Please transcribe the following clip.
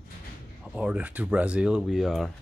Order to Brazil. We are